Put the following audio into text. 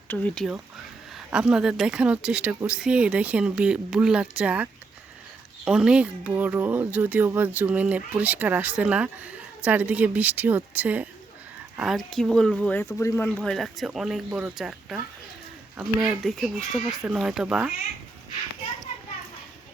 Video আপনাদের দেখানোর চেষ্টা করছি। এই দেখেন বুল্লার চাক অনেক বড়, যদিও বা জুমে পরিষ্কার আসছে না, চারিদিকে বৃষ্টি হচ্ছে। আর কি বলবো, এত পরিমাণ ভয় লাগছে। অনেক বড় চাকটা, আপনারা দেখে বুঝতে পারছেন হয়তো বা।